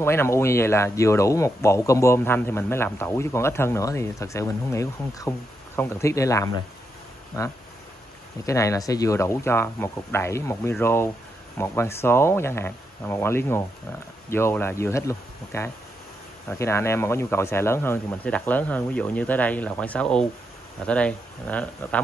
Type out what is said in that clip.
Mấy 5U như vậy là vừa đủ một bộ combo âm thanh thì mình mới làm tủ, chứ còn ít hơn nữa thì thật sự mình không nghĩ không cần thiết để làm rồi. Đó. Thì cái này là sẽ vừa đủ cho một cục đẩy, một micro, một vang số chẳng hạn, một quản lý nguồn. Đó. Vô là vừa hết luôn một cái. Rồi khi nào anh em mà có nhu cầu xài lớn hơn thì mình sẽ đặt lớn hơn, ví dụ như tới đây là khoảng 6U, và tới đây đó, là 8.